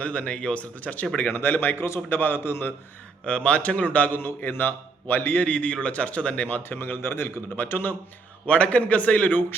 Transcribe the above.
തന്നെ ഈ അവസരത്തിൽ ചർച്ച ചെയ്യപ്പെടുകയാണ്. എന്തായാലും മൈക്രോസോഫ്റ്റിന്റെ ഭാഗത്ത് നിന്ന് മാറ്റങ്ങൾ ഉണ്ടാകുന്നു എന്ന വലിയ രീതിയിലുള്ള ചർച്ച തന്നെ മാധ്യമങ്ങൾ നിറഞ്ഞു നിൽക്കുന്നുണ്ട്. മറ്റൊന്ന്, വടക്കൻ ഗസയിൽ രൂക്ഷ